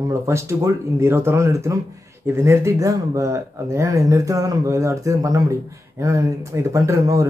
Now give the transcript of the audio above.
நம்மளோட ஃபஸ்ட்டு கோல் இந்த 21 நாள் நிறுத்தணும். இதை நிறுத்திட்டு தான் நம்ம அந்த, ஏன்னா நிறுத்தினா தான் நம்ம இதை அடுத்தது பண்ண முடியும். ஏன்னா இது பண்ணுறதுனா ஒரு